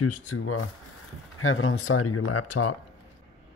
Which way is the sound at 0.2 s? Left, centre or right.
Left.